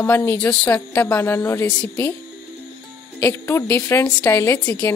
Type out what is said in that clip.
আমার নিজস্ব একটা বানানো রেসিপি, একটু ডিফারেন্ট স্টাইলে চিকেন।